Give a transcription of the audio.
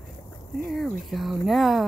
There we go. Now.